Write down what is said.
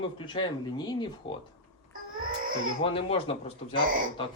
Ми включаємо лінійний вход, то його не можна просто взяти і отак.